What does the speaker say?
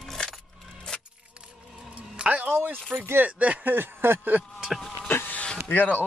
I always forget that you gotta